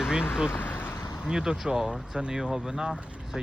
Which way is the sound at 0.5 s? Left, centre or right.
Left.